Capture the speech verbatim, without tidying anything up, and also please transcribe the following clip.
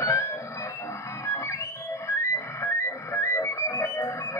(no speech)